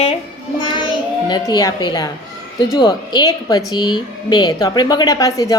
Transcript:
નથી આપેલા. તો જુઓ, એક પછી બે, તો આપણે બગડા પાસે.